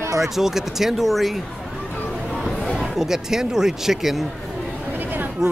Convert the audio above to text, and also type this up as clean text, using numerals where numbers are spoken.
All right, so we'll get the tandoori. We'll get tandoori chicken. We're